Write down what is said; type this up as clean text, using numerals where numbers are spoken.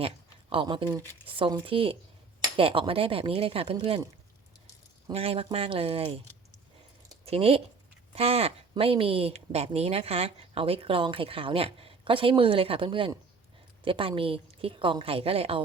เนี่ยออกมาเป็นทรงที่แกะออกมาได้แบบนี้เลยค่ะเพื่อนๆ ง่ายมากๆเลย ทีนี้ ถ้าไม่มีแบบนี้นะคะ เอาไว้กรองไข่ขาวเนี่ย ก็ใช้มือเลยค่ะเพื่อนๆ เจ๊ปานมีที่กรองไข่ก็เลยเอา